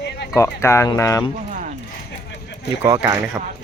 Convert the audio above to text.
เกาะกลางน้ำ อยู่เกาะกลางนะครับ